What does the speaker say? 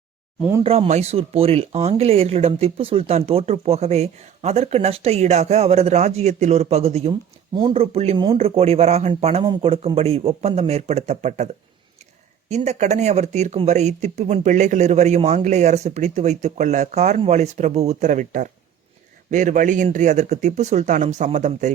மூன்றாம் மைசூர் போரில் ஆங்கிலேயர்களிடம் திப்பு சுல்தான் தோற்றுப்போகவே அதற்கு நஷ்ட ஈடாக அவரது ராஜ்யத்தில் ஒரு பகுதியும் 3.3 கோடி வராகன் பணமும் கொடுக்கும்படி ஒப்பந்தம் ஏற்படுத்தப்பட்டது. இந்த கடனை அவர் தீர்க்கும் வரை திப்புவின் பிள்ளைகள் இருவரையும் ஆங்கிலேய அரசு பிடித்து வைத்துக் கொள்ள கார்ன்வாலிஸ் பிரபு உத்தரவிட்டார். வேறு வழியின்றி அதற்கு திப்பு சுல்தானும் சம்மதம் தெரிவித்தார்.